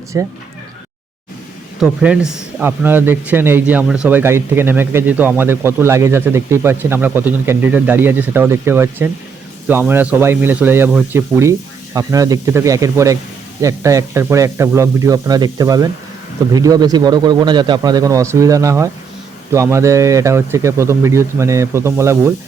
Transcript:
তো ফ্রেন্ডস, আপনারা দেখছেন এই যে আমরা সবাই গাড়ির থেকে নেমে গেছি। তো আমাদের কত লাগেজ আছে দেখতেই পাচ্ছেন, আমরা কতজন ক্যান্ডিডেট দাঁড়িয়ে আছে সেটাও দেখতে পাচ্ছেন। তো আমরা সবাই মিলে চলে যাবো হচ্ছে পুরী। আপনারা দেখতে থাকুন, একের পর এক একটা, একটার পরে একটা ব্লগ ভিডিও আপনারা দেখতে পাবেন। তো ভিডিও বেশি বড় করবো না, যাতে আপনাদের কোনো অসুবিধা না হয়। তো আমাদের এটা হচ্ছে কি প্রথম ভিডিও, মানে প্রথম বলা ভুল।